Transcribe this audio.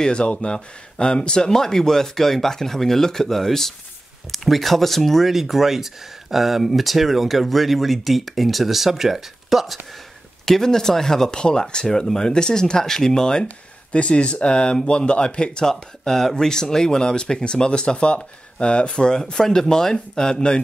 Years old now. So it might be worth going back and having a look at those. We cover some really great material and go really, really deep into the subject. But given that I have a pollaxe here at the moment, this isn't actually mine. This is one that I picked up recently when I was picking some other stuff up for a friend of mine, known